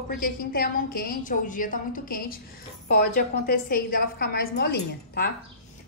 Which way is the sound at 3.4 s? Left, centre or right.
Left.